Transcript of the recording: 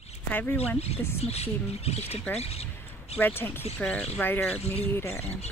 Hi everyone, this is Maxine Lichtenberg, red tent keeper, writer, mediator, and